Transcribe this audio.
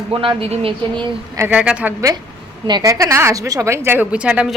না, দিদি মেয়েকে নিয়ে একা একা থাকবে না, একা একা না, আসবে সবাই। যাই হোক, বিছানাটা আমি।